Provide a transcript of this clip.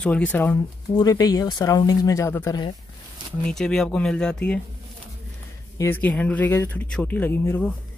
Soul की surround पूरे पे ही है, सराउंडिंग्स में ज़्यादातर है। नीचे भी आपको मिल जाती है। ये इसकी हैंड ब्रेक है जो थोड़ी छोटी लगी मेरे को।